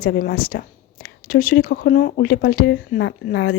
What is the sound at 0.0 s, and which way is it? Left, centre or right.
Speech, left.